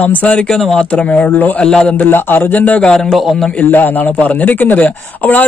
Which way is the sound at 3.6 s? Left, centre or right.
Left.